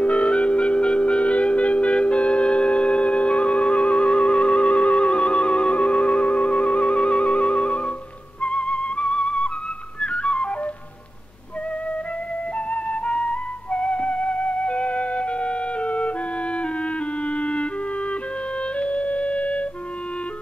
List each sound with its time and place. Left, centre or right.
0.0 s music: left
10.0 s flute: left
12.7 s music: left
17.3 s clarinet: left
18.8 s music: left